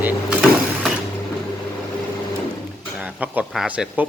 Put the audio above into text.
พอกดผ่าเสร็จปุ๊บ